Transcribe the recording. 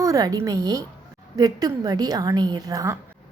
ஒரு அடிமையை வெட்டும்படி ஆணையிடுறான்.